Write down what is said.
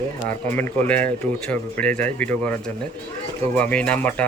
আর comment করলে একটু উৎসাহ বেড়ে যায় ভিডিও করার জন্য। তো আমি নাম্বারটা।